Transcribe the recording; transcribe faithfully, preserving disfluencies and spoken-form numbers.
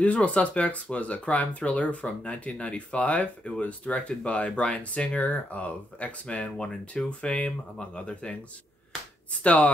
Usual Suspects was a crime thriller from nineteen ninety-five. It was directed by Bryan Singer of X-Men one and two fame, among other things. Star.